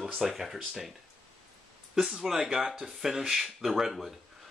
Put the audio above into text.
Looks like after it's stained. This is what I got to finish the redwood.